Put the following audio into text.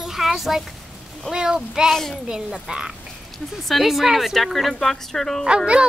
He has like little bend in the back. Isn't Sunny Merino a decorative box turtle? A little.